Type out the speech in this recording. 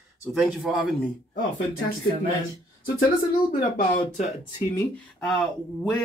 So thank you for having me. Oh, fantastic, man. So tell us a little bit about Timmy. Where